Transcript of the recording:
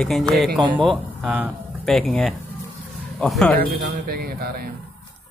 देखें ये कॉम्बो, हाँ पैकिंग है। और आपके सामने पैकिंग हटा रहे हैं।